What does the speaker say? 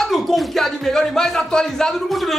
Com o que há de melhor e mais atualizado no mundo.